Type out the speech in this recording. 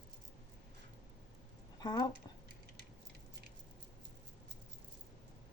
มะพร้าว